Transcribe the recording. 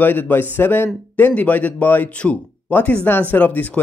Divided by 7, then divided by 2. What is the answer of this question?